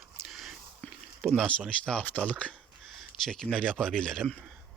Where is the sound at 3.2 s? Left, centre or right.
Centre.